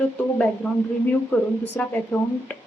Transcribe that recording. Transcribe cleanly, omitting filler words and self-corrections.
तो background remove करून दुसरा बॅकग्राऊंड.